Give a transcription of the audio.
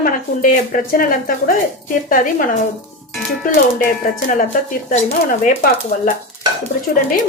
మనకు ఉండే ప్రచనలంతా కూడా తీరుతుంది. మన జుట్టులో ఉండే ప్రచనలంతా తీరుతుంది మన వేపాకు వల్ల. ఇప్పుడు చూడండి.